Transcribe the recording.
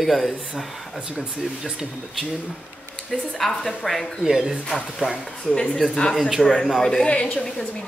Hey guys, as you can see, we just came from the gym. This is after prank. Yeah, this is after prank. So we just did the intro right now. We're doing an intro because we